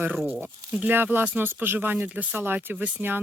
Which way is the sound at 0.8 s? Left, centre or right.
Right.